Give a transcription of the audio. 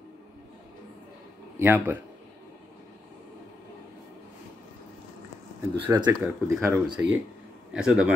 यहाँ पर मैं दूसरा से आपको दिखा रहा हूँ, ऐसा ये ऐसा दबाना।